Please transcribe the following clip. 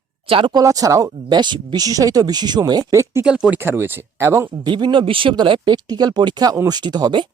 চারুকলা ছাড়াও বেশ বিশেষায়িত বিষয়সমূহে প্র্যাকটিক্যাল পরীক্ষা রয়েছে এবং বিভিন্ন বিশ্ববিদ্যালয়ে প্র্যাকটিক্যাল পরীক্ষা অনুষ্ঠিত হবে।